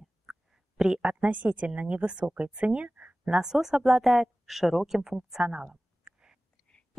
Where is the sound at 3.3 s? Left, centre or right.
Centre.